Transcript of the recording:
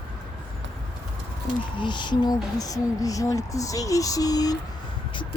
Ay yesin ablası, güzel kızı yesin. Çok.